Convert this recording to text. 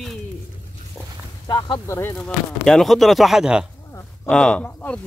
بتاع خضر هنا ما يعني خضرت وحدها. مع الأرض.